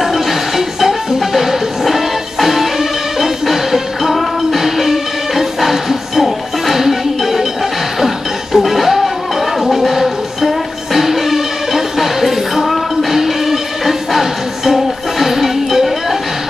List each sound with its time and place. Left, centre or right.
0.0 s music: centre
8.5 s music: centre